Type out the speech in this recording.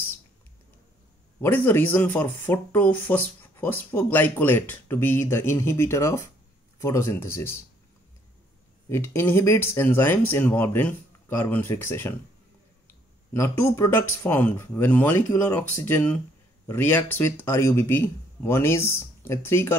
What is the reason for phosphoglycolate to be the inhibitor of photosynthesis? It inhibits enzymes involved in carbon fixation. Now, two products formed when molecular oxygen reacts with RUBP. One is a 3